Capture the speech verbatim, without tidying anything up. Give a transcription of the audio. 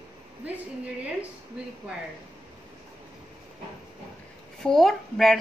Which ingredients we required? Four bread.